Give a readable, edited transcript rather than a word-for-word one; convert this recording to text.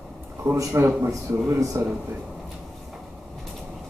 Konuşma yapmak istiyor. Buyurun Servet Bey.